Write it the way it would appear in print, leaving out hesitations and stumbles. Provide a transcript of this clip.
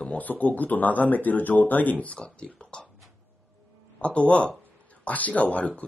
も、そこをぐっと眺めてる状態で見つかっているとか。あとは、足が悪く